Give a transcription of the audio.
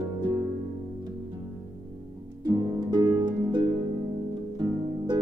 (no speech)